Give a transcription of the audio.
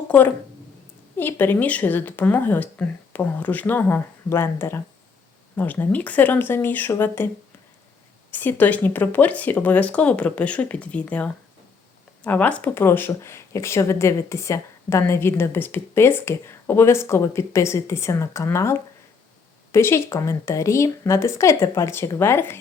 Цукор і перемішую за допомогою погружного блендера. Можна міксером замішувати. Всі точні пропорції обов'язково пропишу під відео. А вас попрошу, якщо ви дивитеся дане відео без підписки, обов'язково підписуйтеся на канал, пишіть коментарі, натискайте пальчик вверх.